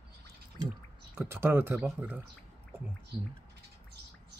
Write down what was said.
그 젓가락을 대봐, 거기다. 구멍. 응.